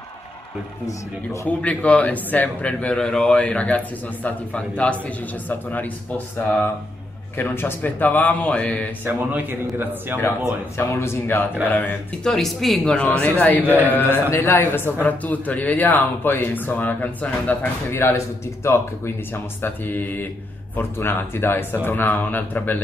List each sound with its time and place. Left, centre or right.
0.8 s speech: left
1.6 s a man's voice: centre
9.0 s speech: right
10.2 s speech: left
11.6 s a man's voice: left
12.2 s speech: centre
12.9 s speech: centre
13.2 s a man's voice: left
18.1 s speech: left
19.6 s a man's voice: left